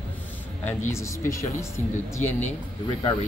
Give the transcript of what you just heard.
And he is a specialist in the DNA repair.